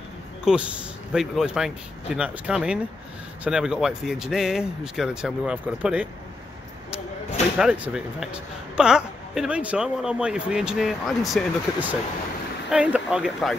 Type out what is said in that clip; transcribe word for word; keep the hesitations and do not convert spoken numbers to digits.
Of course, the people at Lloyds Bank didn't know it was coming, so now we've got to wait for the engineer who's going to tell me where I've got to put it. Three pallets of it, in fact. But in the meantime, while I'm waiting for the engineer, I can sit and look at the sea. And I'll get paid.